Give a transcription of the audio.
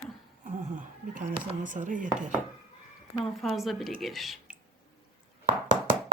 Aha, bir tane sana sarı yeter. Bana fazla bile gelir.